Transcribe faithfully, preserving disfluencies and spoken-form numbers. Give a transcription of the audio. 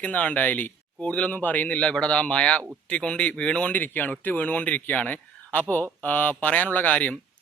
Daily. കൂടുതലൊന്നും പറയുന്നില്ല. ഇവിടെ ദാ മഴ ഉറ്റിക്കൊണ്ട് വീണുകൊണ്ടിരിക്കുകയാണ്, ഉറ്റി വീണുകൊണ്ടിരിക്കുകയാണ്. അപ്പോൾ പറയാനുള്ള കാര്യം.